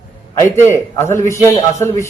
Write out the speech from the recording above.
అయితే అసలు విషయం.